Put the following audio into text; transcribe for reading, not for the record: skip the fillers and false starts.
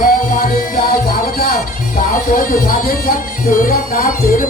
มาดึงยาวสาวพระเจ้าสาวสวยจุฑาทิพย์ครับอยู่ร่องน้ำสีน้ำ